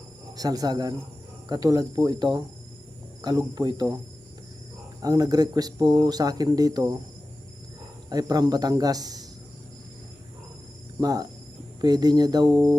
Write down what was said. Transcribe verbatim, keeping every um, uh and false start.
Salsagan. Katulad po ito, kalug po ito. Ang nag-request po sa akin dito ay from Batangas. Ma, pwede niya daw.